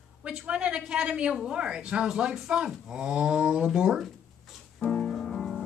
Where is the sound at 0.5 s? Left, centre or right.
Right.